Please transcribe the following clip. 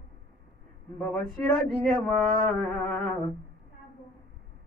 Baba sira di ne ma.